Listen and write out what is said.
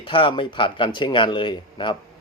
ถ้าไม่ผ่านการใช้งานเลยนะครับ